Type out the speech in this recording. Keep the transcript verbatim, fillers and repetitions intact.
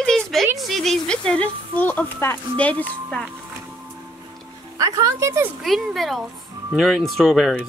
These bits, see these bits, they're just full of fat. They're just fat. I can't get this green bit off. You're eating strawberries.